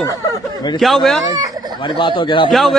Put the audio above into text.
क्या हो गया? हमारी बात हो गया। क्या हो गया?